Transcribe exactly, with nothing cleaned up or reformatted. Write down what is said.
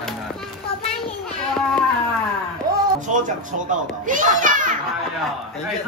我帮你拿。哇！抽奖抽到的。哎呀，等一下。